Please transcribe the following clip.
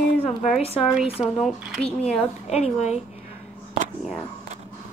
I'm very sorry, so don't beat me up. Anyway, yeah.